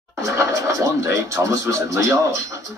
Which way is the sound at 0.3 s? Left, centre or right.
Right.